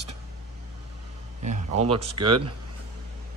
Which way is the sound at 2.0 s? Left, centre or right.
Right.